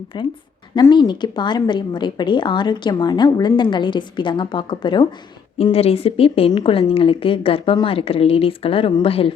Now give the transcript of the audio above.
Friends, நம்ம இன்றைக்கி பாரம்பரிய முறைப்படி ஆரோக்கியமான உளுந்தங்களி ரெசிபி தாங்க பார்க்க போகிறோம். இந்த ரெசிபி பெண் குழந்தைங்களுக்கு, கர்ப்பமாக இருக்கிற லேடிஸ்க்கெல்லாம் ரொம்ப.